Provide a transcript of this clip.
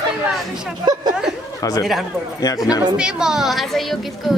हजुर, यहाँको। नमस्ते, म आज यो गीतको।